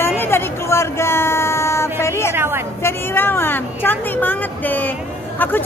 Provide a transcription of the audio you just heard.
Ini dari keluarga Ferry Irawan. Ferry Irawan. Cantik banget deh. Aku.